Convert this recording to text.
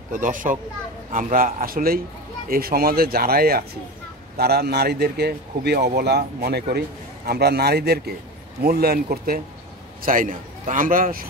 তো দর্শক, আমরা আসলেই এই সমাজে যারাই আছি তারা নারীদেরকে খুবই অবলা মনে করি। আমরা নারীদেরকে মূল্যায়ন করতে চাই না। তো আমরা।